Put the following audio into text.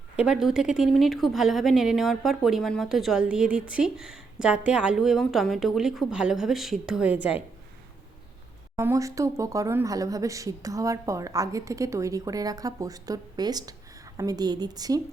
এবার 2 থেকে 3 মিনিট খুব ভালোভাবে নেড়ে নেওয়ার পর পরিমাণ মতো জল দিয়ে দিচ্ছি, যাতে আলু এবং টমেটোগুলি খুব ভালোভাবে সিদ্ধ হয়ে যায়। সমস্ত উপকরণ ভালোভাবে সিদ্ধ হওয়ার পর আগে থেকে তৈরি করে রাখা পোস্তর পেস্ট আমি দিয়ে দিচ্ছি।